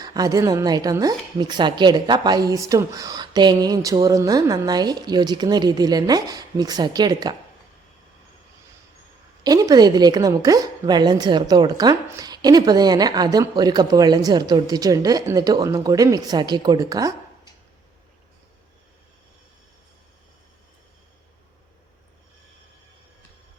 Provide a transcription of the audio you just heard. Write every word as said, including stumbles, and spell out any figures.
ആദ്യം നന്നായിട്ടൊന്ന് മിക്സാക്കി എടുക്കുക. അപ്പോൾ ആ ഈസ്റ്റും തേങ്ങയും ചോറൊന്ന് നന്നായി യോജിക്കുന്ന രീതിയിൽ തന്നെ മിക്സാക്കി എടുക്കാം. ഇനിയിപ്പോൾ ഇതിലേക്ക് നമുക്ക് വെള്ളം ചേർത്ത് കൊടുക്കാം. ഇനിയിപ്പോൾ ഞാൻ ആദ്യം ഒരു കപ്പ് വെള്ളം ചേർത്ത് കൊടുത്തിട്ടുണ്ട്. എന്നിട്ട് ഒന്നും കൂടി മിക്സാക്കി കൊടുക്കുക.